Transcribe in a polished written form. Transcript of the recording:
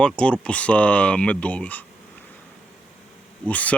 Два корпуса медових. Усе.